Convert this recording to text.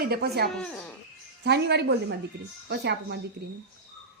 દે પછી આપું. જાન્યુઆરી બોલ દે મારી દીકરી, પછી આપું મારી દીકરીને.